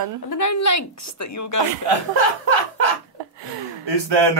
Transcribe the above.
Are there no lengths that you'll go to? Is there